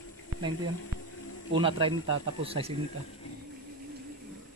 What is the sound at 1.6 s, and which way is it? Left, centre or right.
A man's voice, centre.